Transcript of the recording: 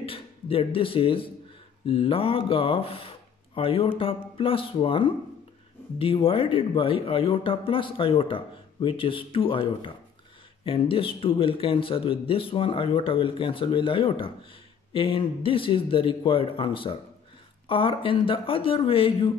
That this is log of iota plus 1 divided by iota plus iota, which is 2 iota, and this 2 will cancel with this one, iota will cancel with iota, and this is the required answer. Or in the other way, you